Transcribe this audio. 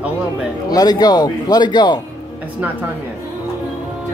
A little bit. Let it go. Let it go. It's not time yet.